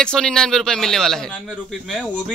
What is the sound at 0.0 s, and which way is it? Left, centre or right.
A man's voice, centre.